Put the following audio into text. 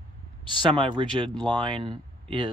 semi-rigid line is.